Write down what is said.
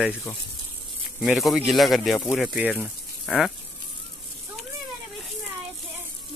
इसको मेरे को भी गीला कर दिया पूरे पैर ने। हाँ? तुम भी मेरे बीच में आए थे।